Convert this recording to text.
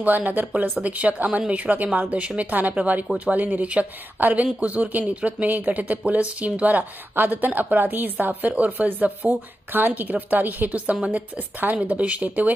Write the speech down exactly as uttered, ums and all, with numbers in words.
व नगर पुलिस अधीक्षक अमन मिश्रा के मार्गदर्शन में थाना प्रभारी कोतवाली निरीक्षक अरविंद कुजूर के नेतृत्व में गठित पुलिस टीम द्वारा आदतन अपराधी जाफिर उर्फ जफ्फू खान की गिरफ्तारी हेतु संबंधित स्थान में दबिश देते हुए।